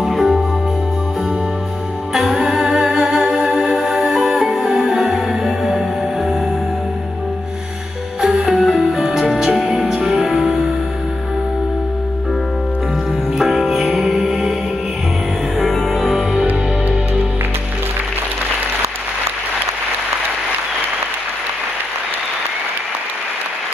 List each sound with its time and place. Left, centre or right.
0.0 s music: centre
2.1 s music: centre
8.2 s music: centre
13.4 s music: centre
15.6 s music: centre